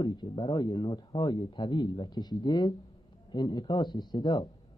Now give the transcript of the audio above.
که برای نوت‌های طویل و کشیده انعکاس صدا.